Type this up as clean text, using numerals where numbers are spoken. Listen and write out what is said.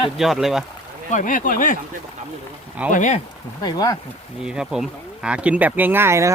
สุดยอดเลยวะ ก้อยแม่ก้อยแม่ เอา ก้อยแม่ได้วะ นี่ครับผม หากินแบบง่ายๆนะครับ